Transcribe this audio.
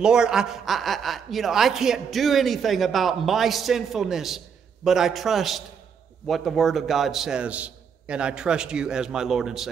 Lord, I can't do anything about my sinfulness, but I trust what the Word of God says, and I trust you as my Lord and Savior.